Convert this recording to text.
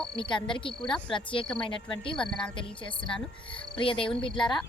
మీకు అందరికీ కూడా ప్రత్యేకమైనటువంటి వందనాలు తెలియజేస్తున్నాను. ప్రియ దేవుని బిడ్డలారా,